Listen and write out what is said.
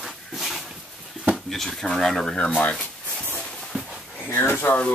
Get you to come around over here, Mike. Here's our little